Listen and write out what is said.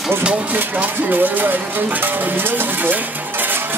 Was macht ihr das ganze Jahr über eigentlich? Trainieren und was?